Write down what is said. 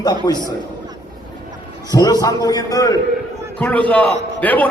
닫고 있어요. 소상공인들 근로자 내보내.